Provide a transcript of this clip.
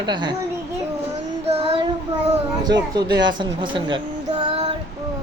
হ্যাঁ। সুন্দর। চুপ চুপ, দেখে হাসান হোসেন গাক। সুন্দর।